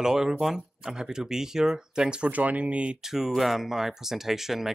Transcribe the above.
Hello everyone, I'm happy to be here. Thanks for joining me to my presentation,